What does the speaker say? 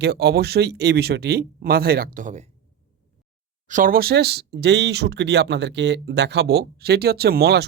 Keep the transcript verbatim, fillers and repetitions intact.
অবশ্যই এই বিষয়টি মাথায় রাখতে হবে। সর্বশেষ যেই শুটকিটি আপনাদেরকে দেখাবো সেটি হচ্ছে মলা।